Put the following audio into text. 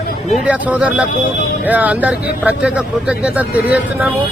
Media సోదరులకు అందరికీ ప్రత్యేక కృతజ్ఞతలు తెలియజేస్తున్నాము.